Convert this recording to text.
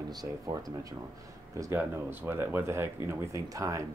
To say fourth dimensional, because God knows what the heck, you know, we think time.